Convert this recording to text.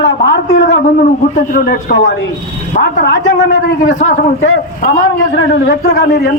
భారతీయులుగా ముందు నువ్వు గుర్తించడం నేర్చుకోవాలి. భారత రాజ్యాంగం మీద నీకు విశ్వాసం ఉంటే ప్రమాణం చేసినటువంటి వ్యక్తులుగా మీరు.